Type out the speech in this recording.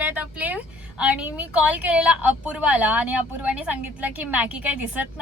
आहेत आपले. आणि मी कॉल केलेला अपूर्वाला आणि अपूर्वाने सांगितलं की मॅकी काही दिसत.